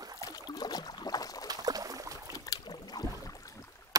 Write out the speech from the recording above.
(no speech)